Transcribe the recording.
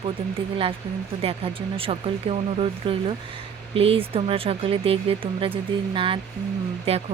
প্রথম থেকে লাস্ট পর্যন্ত দেখার জন্য সকলকে অনুরোধ রইল। প্লিজ তোমরা সকলে দেখবে, তোমরা যদি না দেখো।